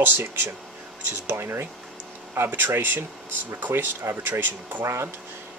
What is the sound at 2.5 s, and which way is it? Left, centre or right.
Speech, right.